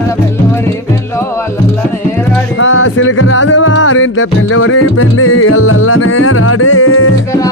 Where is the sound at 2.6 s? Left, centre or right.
Left.